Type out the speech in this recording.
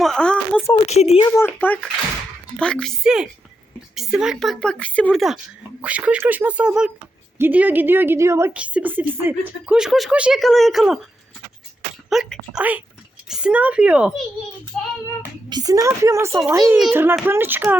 Aa Masal, kediye bak bak. Bak pisi. Pisi bak bak bak, pisi burada. Koş koş koş Masal bak. Gidiyor gidiyor gidiyor bak pisi pisi pisi. Koş koş koş, yakala yakala. Bak ay pisi ne yapıyor? Pisi ne yapıyor Masal? Ay tırnaklarını çıkar.